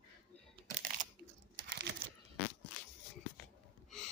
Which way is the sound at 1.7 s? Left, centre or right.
Right.